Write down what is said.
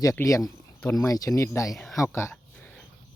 อยากเลี้ยงต้นไม้ชนิดใดเฮาก็